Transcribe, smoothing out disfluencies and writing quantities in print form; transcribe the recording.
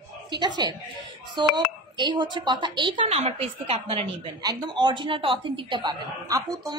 ঠিক আছে? সো এই হচ্ছে কথা, এই কারণে আমার পেজ থেকে আপনারা নেবেন, একদম অরিজিনালটা অথেন্টিকটা পাবেন। আপু।